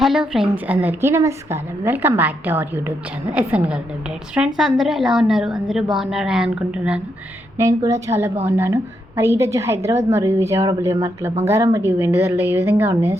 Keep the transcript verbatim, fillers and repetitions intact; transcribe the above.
Hello friends, అందరికీ నమస్కారం. Welcome back to our YouTube channel S N Gold Updates. Friends, అందరూ ఎలా ఉన్నారు? అందరూ బాగున్నారని అనుకుంటున్నాను. నేను కూడా చాలా బాగున్నాను. మరి ఈరోజు హైదరాబాద్ మరియు విజయవాడ బులియన్ మార్కెట్లో బంగారం మరియు వెండి ధరలు ఏ విధంగా ఉన్నాయో.